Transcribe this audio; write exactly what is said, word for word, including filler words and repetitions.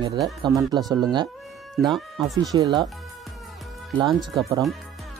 கமெண்ட்டில் சொல்லுங்கள். நான் அஃபிஷியலாக லான்ச்சுக்கு அப்புறம்.